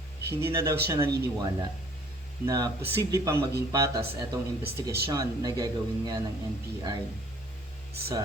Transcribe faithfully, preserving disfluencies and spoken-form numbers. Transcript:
Hindi na daw siya naniniwala na posible pang maging patas etong investigasyon na gagawin nga ng N B I sa